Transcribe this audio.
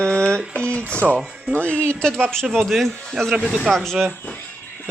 I co? No i te dwa przewody, ja zrobię to tak, że